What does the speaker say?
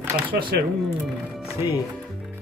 Pasó a ser un... Sí.